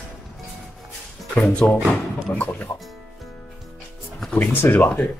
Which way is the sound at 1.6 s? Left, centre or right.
Left.